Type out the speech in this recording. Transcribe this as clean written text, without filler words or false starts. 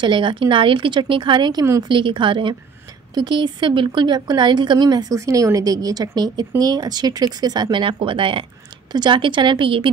चलेगा कि नारियल की चटनी खा रहे हैं कि मूंगफली की खा रहे हैं, क्योंकि इससे बिल्कुल भी आपको नारियल की कमी महसूस ही नहीं होने देगी ये चटनी। इतनी अच्छी ट्रिक्स के साथ मैंने आपको बताया है, तो जाके चैनल पे ये भी।